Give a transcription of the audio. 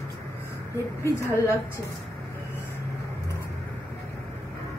হেব্বি ঝাল লাগছে।